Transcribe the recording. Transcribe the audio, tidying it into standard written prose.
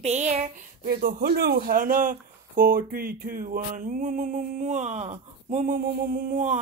Bear. Bear go, hello, Hannah. 4, 3, 2, 1. Mwah, mwah, mwah, mwah. Mwah, mwah, mwah, mwah, mwah.